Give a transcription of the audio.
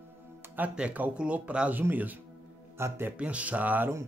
Até calculou prazo mesmo. Até pensaram.